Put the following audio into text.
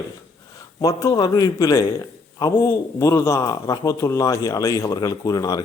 மற்றொரு அறிவிப்பிலே அபூ புர்தா ரஹ்மத்துல்லாஹி அலைஹி அவர்கள் கூறினார்கள்.